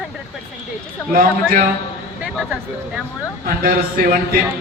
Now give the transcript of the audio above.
100% द्यायचे. Long jump. देतच असतो, त्यामुळं. अंडर 17.